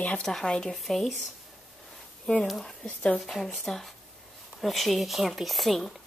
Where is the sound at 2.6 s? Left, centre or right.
Centre.